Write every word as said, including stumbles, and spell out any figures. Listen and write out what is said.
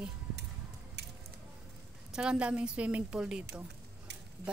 Tsaka ang daming swimming pool dito.